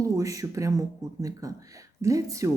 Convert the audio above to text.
Площу прямокутника. Для цього